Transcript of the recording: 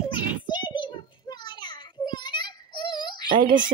רגע.